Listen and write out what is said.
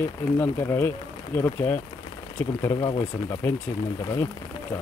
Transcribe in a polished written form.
있는 데를 이렇게 지금 들어가고 있습니다. 벤치 있는 데를. 자,